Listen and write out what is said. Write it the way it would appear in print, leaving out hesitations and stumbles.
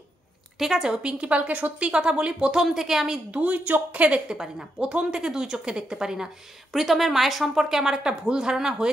ঠিক আছে? ওই পিঙ্কি পালকে সত্যি কথা বলি, প্রথম থেকে আমি দুই চোখে দেখতে পারি না, প্রথম থেকে দুই চোখে দেখতে পারি না। প্রীতমের মায়ের সম্পর্কে আমার একটা ভুল ধারণা হয়ে।